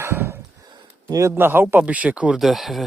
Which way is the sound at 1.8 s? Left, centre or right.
Right.